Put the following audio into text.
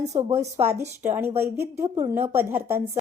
सोबत स्वादिष्ट आणि वैविध्यपूर्ण पदार्थांचा.